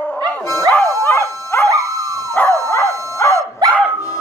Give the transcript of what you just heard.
(no speech)